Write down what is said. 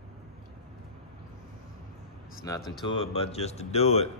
It's nothing to it but just to do it.